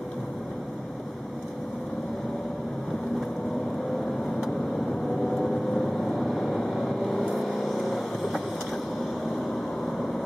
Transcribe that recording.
(no speech)